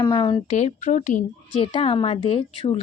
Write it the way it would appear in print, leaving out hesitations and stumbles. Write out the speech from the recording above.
অ্যামাউন্টের প্রোটিন, যেটা আমাদের চুল।